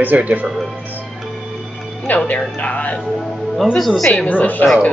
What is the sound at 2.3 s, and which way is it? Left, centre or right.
Speech, left.